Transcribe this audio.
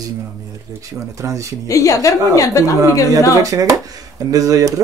ምናምን እያደረግሽ የሆነ transition ገርሞኛል። በጣም የሚገርም ነው። እያደረግሽ ነገር እንደዛ እያደረግሽ።